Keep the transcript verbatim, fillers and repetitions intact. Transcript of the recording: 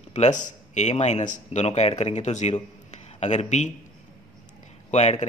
Plus ए minus दोनों का add करेंगे तो ज़ीरो। अगर बी को ऐड करेंगे।